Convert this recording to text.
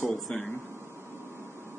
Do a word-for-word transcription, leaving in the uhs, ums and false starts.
Whole thing.